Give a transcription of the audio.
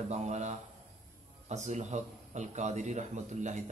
Bangla Azizul Haque Al Kaderi Rahmatullah.